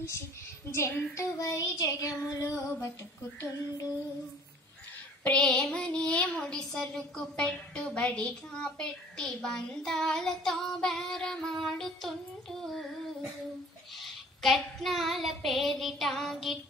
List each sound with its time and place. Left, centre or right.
0.7 s child singing: left
3.3 s female singing: left
5.3 s child singing: centre